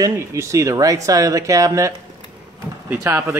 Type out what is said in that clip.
You see the right side of the cabinet, the top of the